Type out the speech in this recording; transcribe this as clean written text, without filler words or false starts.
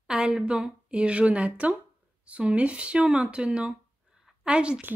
Alban et Jonathan sont méfiants maintenant. Avitent.